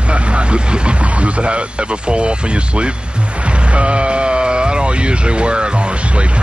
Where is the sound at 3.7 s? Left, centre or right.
Right.